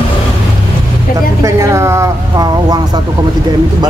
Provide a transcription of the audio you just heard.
Tapi pengen uang 1,3 M itu.